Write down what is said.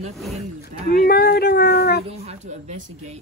Nothing in the bag. Murderer! You don't have to investigate.